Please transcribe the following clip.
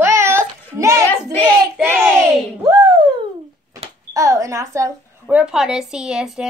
World's Next Big Thing! Woo! Oh, and also, we're part of CSDance.